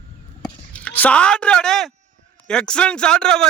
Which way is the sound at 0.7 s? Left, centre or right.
Centre.